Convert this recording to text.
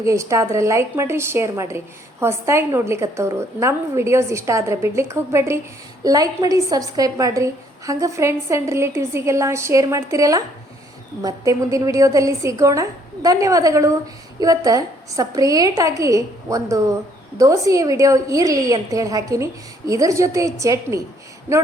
ಇಷ್ಟ ಆದರೆ ಲೈಕ್ ಮಾಡಿರಿ, ಶೇರ್ ಮಾಡಿರಿ. ಹೊಸದಾಗಿ ನೋಡ್ಲಿಕ್ಕತ್ತವರು ನಮ್ಮ ವಿಡಿಯೋಸ್ ಇಷ್ಟ ಆದರೆ ಬಿಡ್ಲಿಕ್ಕೆ ಹೋಗಬೇಡ್ರಿ, ಲೈಕ್ ಮಾಡಿ, ಸಬ್ಸ್ಕ್ರೈಬ್ ಮಾಡಿರಿ. ಹಂಗೆ ಫ್ರೆಂಡ್ಸ್ ಆ್ಯಂಡ್ ರಿಲೇಟಿವ್ಸಿಗೆಲ್ಲ ಶೇರ್ ಮಾಡ್ತೀರಲ್ಲ. ಮತ್ತೆ ಮುಂದಿನ ವಿಡಿಯೋದಲ್ಲಿ ಸಿಗೋಣ. ಧನ್ಯವಾದಗಳು. ಇವತ್ತು ಸಪ್ರೇಟಾಗಿ ಒಂದು ದೋಸೆಯ ವಿಡಿಯೋ ಇರಲಿ ಅಂತೇಳಿ ಹಾಕೀನಿ. ಇದ್ರ ಜೊತೆ ಚಟ್ನಿ ನೋಡಿ.